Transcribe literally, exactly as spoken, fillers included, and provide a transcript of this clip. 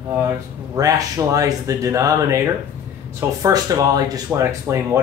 Uh, rationalize the denominator. So first of all, I just want to explain what